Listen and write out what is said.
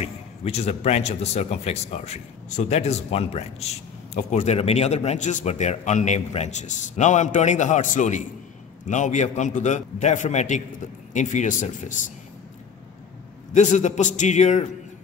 Which is a branch of the circumflex artery. So that is one branch. Of course, there are many other branches, but they are unnamed branches. Now I'm turning the heart slowly. Now we have come to the diaphragmatic inferior surface. This is the posterior